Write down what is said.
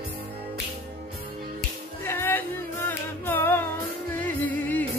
That you love me.